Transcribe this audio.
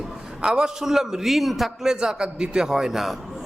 আবার শুনলাম ঋণ থাকলে যাকাত দিতে হয় না।